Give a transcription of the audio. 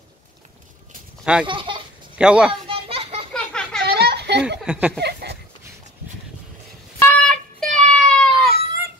हाँ, क्या हुआ?